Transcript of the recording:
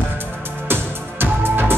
(no speech)